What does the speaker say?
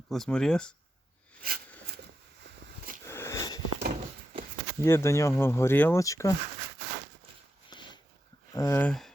Плазморез. Є до нього горілочка.